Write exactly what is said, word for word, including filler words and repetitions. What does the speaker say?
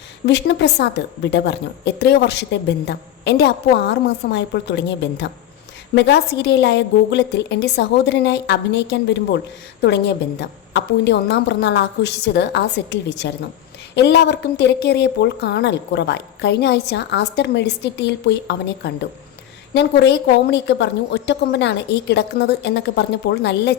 വിഷ്ണുപ്രസാദ് വിട പറഞ്ഞു. എത്രയോ വർഷത്തെ ബന്ധം. എന്റെ അപ്പു ആറുമാസമായപ്പോൾ തുടങ്ങിയ ബന്ധം. മെഗാ സീരിയലായ ഗോകുലത്തിൽ എന്റെ സഹോദരനായി അഭിനയിക്കാൻ വരുമ്പോൾ തുടങ്ങിയ ബന്ധം. അപ്പുവിന്റെ ഒന്നാം പിറന്നാൾ ആഘോഷിച്ചത് ആ സെറ്റിൽ വെച്ചായിരുന്നു. എല്ലാവർക്കും തിരക്കേറിയപ്പോൾ കാണൽ കുറവായി. കഴിഞ്ഞ ആഴ്ച ആസ്റ്റർ മെഡിസിറ്റിയിൽ പോയി അവനെ കണ്ടു. ഞാൻ കുറേ കോമഡിയൊക്കെ പറഞ്ഞു. ഒറ്റക്കൊമ്പനാണ് ഈ കിടക്കുന്നത് എന്നൊക്കെ പറഞ്ഞപ്പോൾ നല്ല.